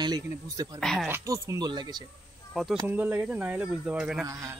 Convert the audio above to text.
এলে এখানে বুঝতে পারবে কত সুন্দর লেগেছে, কত সুন্দর লেগেছে, না এলে বুঝতে পারবে না। হ্যাঁ।